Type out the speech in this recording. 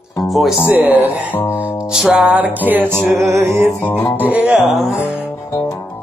Voice said, try to catch her if you dare.